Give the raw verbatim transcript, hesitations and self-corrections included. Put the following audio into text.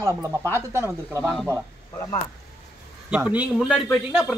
நம்ம பார்த்து தானே வந்திருக்கலாம். வாங்க போலாம். போலாமா? இப்ப நீங்க முன்னாடி போயிட்டீங்கன்னா அப்புறம்.